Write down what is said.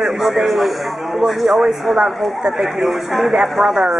Will he always hold out hope that they can be that brother?